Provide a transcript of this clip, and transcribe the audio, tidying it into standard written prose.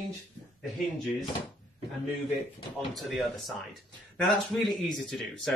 The hinges and move it onto the other side. Now that's really easy to do. So